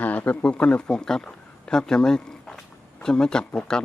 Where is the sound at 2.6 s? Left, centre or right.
Centre.